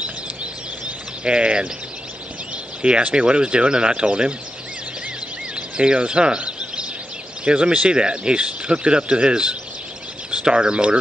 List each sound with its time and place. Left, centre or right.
0.4 s a sound: right
2.5 s speech: right
5.8 s speech: right